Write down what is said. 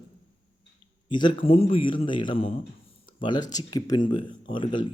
இதற்கு முன்பு இருந்த இடமும் வளர்ச்சிக்கு பின்பு அவர்கள்.